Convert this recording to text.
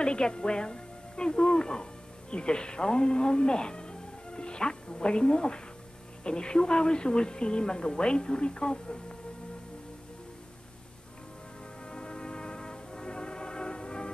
Will he get well? Seguro. He's a strong old man. The shock is wearing off. In a few hours, you will see him on the way to recover.